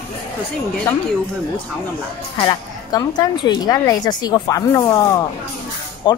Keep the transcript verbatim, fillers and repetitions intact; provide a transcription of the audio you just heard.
頭先唔記得叫佢唔好炒咁辣。係啦，咁跟住而家你就試個粉咯喎。我。